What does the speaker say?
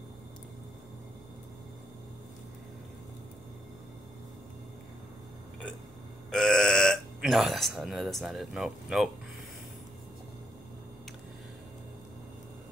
No, that's not it. Nope, nope.